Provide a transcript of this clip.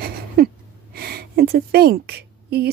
And to think, you used